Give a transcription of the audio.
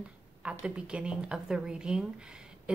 At the beginning of the reading.